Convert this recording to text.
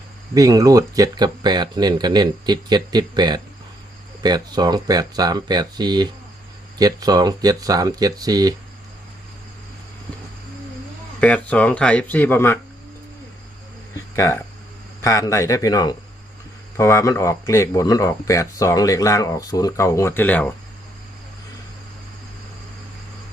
วิ่งรูด7กับ8เน้นก็เน้นติด7ติด8 82 83 84 72 73 74 82ถ้า FC บ่มัก ก็ ผ่านได้ได้อพี่น้อง เพราะว่ามันออกเลขบนมันออก82เลขล่างออก09งวดที่แล้ว